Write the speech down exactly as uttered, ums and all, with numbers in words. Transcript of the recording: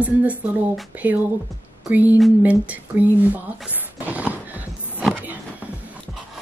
It's in this little pale green, mint green box. Let's see.